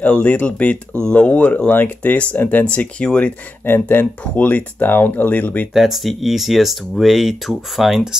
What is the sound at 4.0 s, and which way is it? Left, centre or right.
Speech, left.